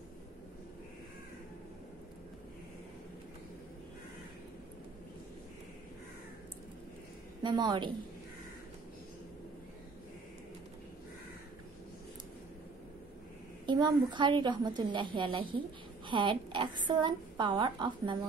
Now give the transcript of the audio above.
Memory. Imam Bukhari rahmatullahi alaihi had excellent power of memory.